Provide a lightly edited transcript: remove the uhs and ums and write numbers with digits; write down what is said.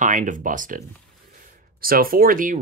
Kind of busted. So for the